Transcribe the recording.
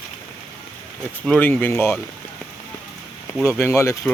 Exploring Bengal, পুরো Bengal explore.